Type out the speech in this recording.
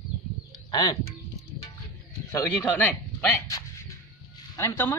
Ê. Sợ gì sợ này. Mẹ. Anh mì tôm á.